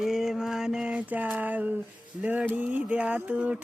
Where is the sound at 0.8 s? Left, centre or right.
Right.